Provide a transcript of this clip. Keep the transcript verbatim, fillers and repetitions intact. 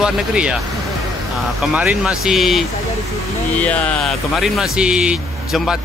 Luar negeri ya. Nah, kemarin masih, iya, kemarin masih jembatan.